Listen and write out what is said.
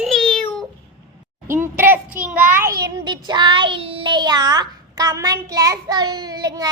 Leave. இன்ட்ரெஸ்டிங்கா இருந்துச்சா இல்லையா கமெண்ட்ல சொல்லுங்க.